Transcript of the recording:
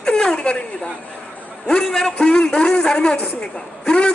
끝내 오리발입니다. 우리나라 국민 모르는 사람이 어디 있습니까? 그러면.